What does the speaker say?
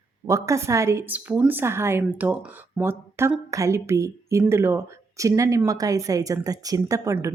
ఒక్కసారి స్పూన్ సహాయంతో మొత్తం కలిపి ఇందులో చిన్న నిమ్మకాయ సైజ్ అంత చింతపండు.